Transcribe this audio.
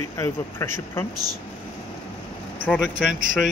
Overpressure pumps. Product entry.